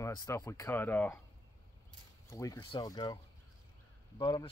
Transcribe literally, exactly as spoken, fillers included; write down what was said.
That stuff we cut uh, a week or so ago. But I'm just